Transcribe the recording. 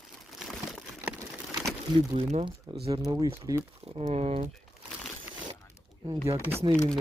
Хлібина, зерновий хліб. Якісний він.